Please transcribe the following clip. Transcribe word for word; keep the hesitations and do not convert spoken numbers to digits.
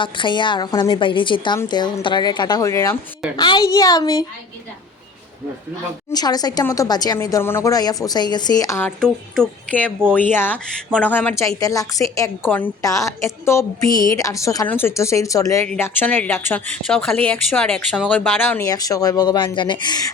ভাত খাইয়া আর এখন আমি বাইরে যেতাম, তো এখন তারা টাটা হয়ে দিলাম। আই গিয়া আমি সাড়ে চারটার মতো বাজে, আমি ধর্মনগর আইয়া পৌঁছাই গেছি। আর টুক টুককে বইয়া মনে হয় আমার যাইতে লাগছে এক ঘন্টা, এত ভিড়। আর কারণ চৈত্র সেল চলে, রিডাকশনে রিডাকশন, সব খালি একশো আর একশো। আমাকে বাড়াও নি একশো কয়, ভগবান জানে।